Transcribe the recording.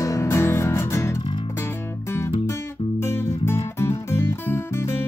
(no speech)